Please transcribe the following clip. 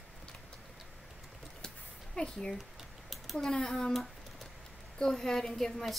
Right here. We're gonna go ahead and give my